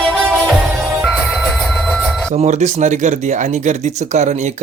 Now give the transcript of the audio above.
समोर दिसणारी गर्दी आणि गर्दीचं कारण एक.